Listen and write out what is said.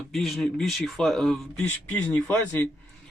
В більш пізній фазі.